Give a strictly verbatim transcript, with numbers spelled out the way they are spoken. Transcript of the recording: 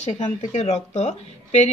সেখান থেকে রক্ত পেরি।